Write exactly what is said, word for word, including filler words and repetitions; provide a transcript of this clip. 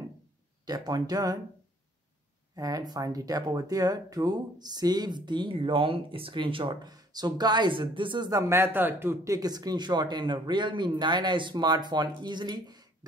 Tap on done and find the tap over there to save the long screenshot. So guys, this is the method to take a screenshot in a Realme nine i smartphone easily.